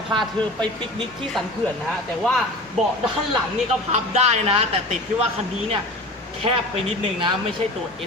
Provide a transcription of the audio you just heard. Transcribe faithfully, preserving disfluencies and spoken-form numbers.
พาเธอไปปิกนิกที่สันเขื่อนนะฮะ แต่ว่าเบาะด้านหลังนี่ก็พับได้นะ แต่ติดที่ว่าคันนี้เนี่ยแคบไปนิดนึงนะ ไม่ใช่ตัว